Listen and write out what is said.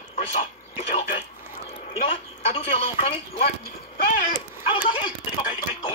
Very soft. You feel okay? You know what? I do feel a little crummy. What? Hey! I'm a cookie! It's okay, it's okay.